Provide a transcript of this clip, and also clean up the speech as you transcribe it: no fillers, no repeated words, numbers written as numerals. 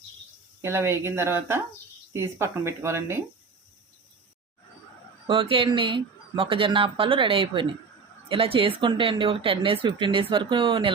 ఇలా వేగిన తర్వాత తీసి పక్కన పెట్టుకోవాలండి. ఓకే అండి, మొక్కజొన్న అప్పాలు రెడీ అయిపోయినాయి. ఇలా చేసుకుంటే అండి ఒక 10 డేస్ 15 డేస్ వరకు.